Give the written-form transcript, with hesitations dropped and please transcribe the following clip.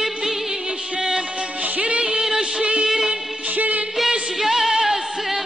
می‌شه، شیرین و شیرین شیرین گشگسه.